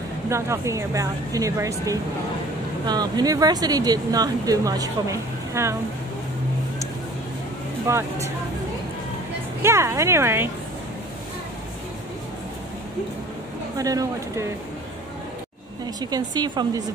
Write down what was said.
I'm not talking about university. University did not do much for me. But yeah, anyway, I don't know what to do. As you can see from this